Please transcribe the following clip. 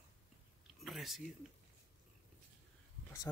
Recién.